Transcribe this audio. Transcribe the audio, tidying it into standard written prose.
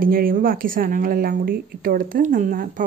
അടിഞ്ഞ് കഴിയുമ്പോൾ ബാക്കി സാധനങ്ങളെല്ലാം കൂടി ഇട്ട് കൊടുത്ത് നന്നായി.